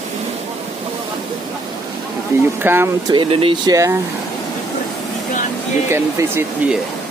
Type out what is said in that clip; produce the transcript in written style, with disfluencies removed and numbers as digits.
If you come to Indonesia, you can visit here.